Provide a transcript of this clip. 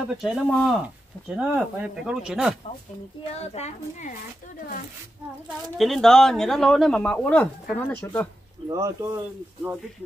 Phải chế nó mà, chế nó, phải có lúc chế nó. Chỉ lên đó, nhà đó lo nó mà uống đó, cái nó sợ đâu. Rồi tôi.